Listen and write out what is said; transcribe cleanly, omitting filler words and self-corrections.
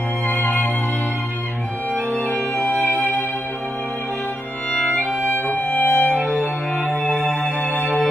(no speech)